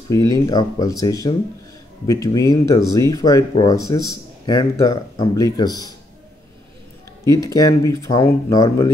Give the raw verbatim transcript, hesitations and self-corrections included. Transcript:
Feeling of pulsation between the xiphoid process and the umbilicus. It can be found normally.